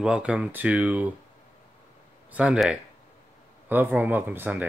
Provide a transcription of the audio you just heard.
Welcome to Sunday. Hello everyone, welcome to Sunday.